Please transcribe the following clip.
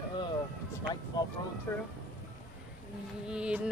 Spike off-road trail? Yeah,